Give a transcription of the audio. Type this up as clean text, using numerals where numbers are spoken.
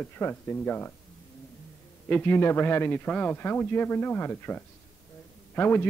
To trust in God. If you never had any trials, how would you ever know how to trust? How would you